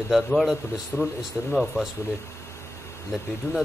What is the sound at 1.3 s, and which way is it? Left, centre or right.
Speech, centre.